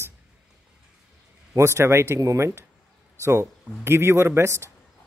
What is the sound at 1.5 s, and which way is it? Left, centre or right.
Speech, right.